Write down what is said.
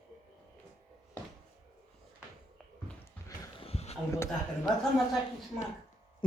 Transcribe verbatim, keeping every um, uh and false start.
Albo ta herbata ma taki smak.